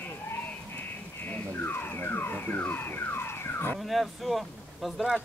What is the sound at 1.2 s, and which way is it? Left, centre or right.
Car alarm, left.